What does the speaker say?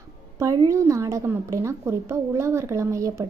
பள்ளு நாடகம் அப்படின்னா குறிப்பாக உழவர்களை மையப்படுத்தி.